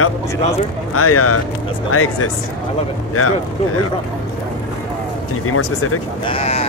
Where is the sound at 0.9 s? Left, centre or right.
Left.